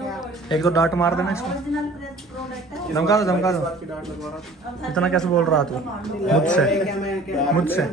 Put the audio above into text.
एक तो डांट मार देना इसको, धमका दो, धमका दो। इतना कैसे बोल रहा तू मुझसे, मुझसे।